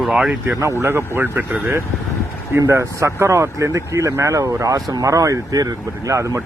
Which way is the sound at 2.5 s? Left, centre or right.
Right.